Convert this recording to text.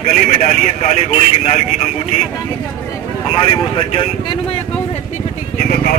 गले में डालिए काले घोड़े की नाल की अंगूठी। हमारे वो सज्जन जिनका।